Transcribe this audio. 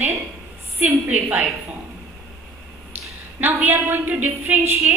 In simplified form. Now we are going to differentiate.